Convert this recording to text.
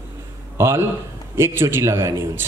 हल एकचोटि लगानी हुन्छ।